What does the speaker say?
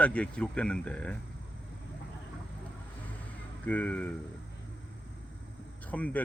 이야기에 기록됐는데 그